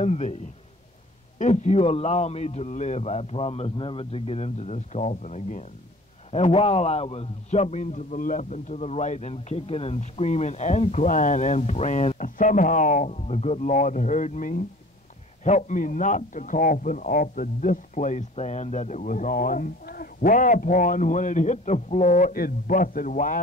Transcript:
Thee. If you allow me to live, I promise never to get into this coffin again. And while I was jumping to the left and to the right and kicking and screaming and crying and praying, somehow the good Lord heard me, helped me knock the coffin off the display stand that it was on, whereupon when it hit the floor, it busted wide.